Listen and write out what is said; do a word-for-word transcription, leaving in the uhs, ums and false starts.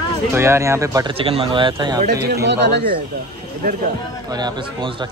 तो यार यहाँ पे बटर चिकन मंगवाया था, यहाँ पे ये तीन बाउल इधर का, और यहाँ पे स्पून्स।